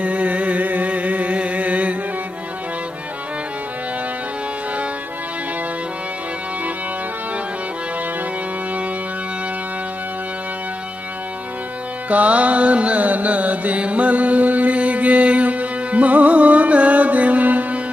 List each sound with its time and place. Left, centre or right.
0.0 s music: right
12.1 s music: right